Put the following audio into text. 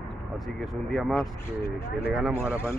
Así que es un día más que le ganamos a la pandemia.